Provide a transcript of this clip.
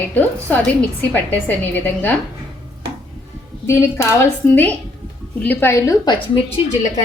So అది mixie పట్టేసాను ఈ విధంగా. దీనికి కావాల్సింది ఉల్లిపాయలు, పచ్చిమిర్చి, జీలకర్ర.